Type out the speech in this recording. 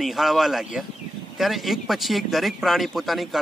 નિહાળવા લાગ્યા, ત્યારે એક પછી એક દરેક પ્રાણી પોતાની.